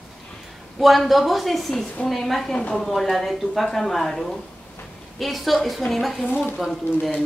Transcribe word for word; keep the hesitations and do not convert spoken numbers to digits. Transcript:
Cuando vos decís una imagen como la de Tupac Amaru, eso es una imagen muy contundente.